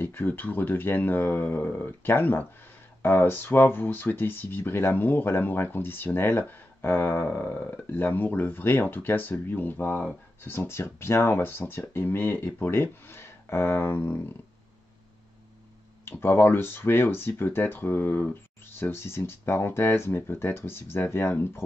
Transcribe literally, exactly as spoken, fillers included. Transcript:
Et que tout redevienne euh, calme. Euh, soit vous souhaitez ici vibrer l'amour, l'amour inconditionnel, euh, l'amour le vrai, en tout cas celui où on va se sentir bien, on va se sentir aimé, épaulé. Euh, on peut avoir le souhait aussi peut-être, euh, ça aussi c'est une petite parenthèse, mais peut-être si vous avez un, une